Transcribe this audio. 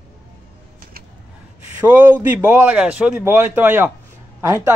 Show de bola, galera. Show de bola. Então aí, ó. A gente tá